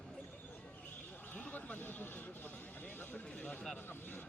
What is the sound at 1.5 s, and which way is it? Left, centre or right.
Speech, left.